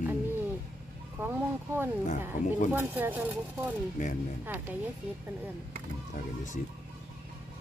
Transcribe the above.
อันนี้ของมงคลค่ะ ของมงคล เป็นความเชื่อส่วนบุคคล แม่นๆ ธาตุกายสิทธิ์เพิ่นเอิ้น ธาตุกายสิทธิ์